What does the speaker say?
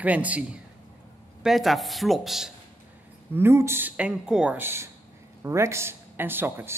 Frequentie, petaflops, nodes en cores, racks en sockets.